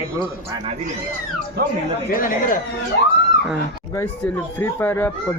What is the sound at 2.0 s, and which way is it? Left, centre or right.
Speech, left.